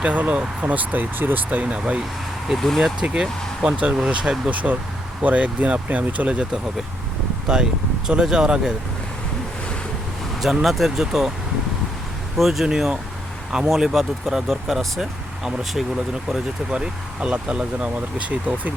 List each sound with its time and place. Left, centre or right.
0.1 s speech: right
1.6 s speech: right
2.6 s speech: centre
3.2 s speech: centre
10.4 s speech: centre
12.4 s speech: centre
12.6 s speech: centre
13.7 s speech: centre
16.7 s speech: centre